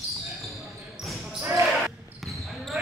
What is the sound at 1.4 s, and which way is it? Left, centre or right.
Basketball bounce, right.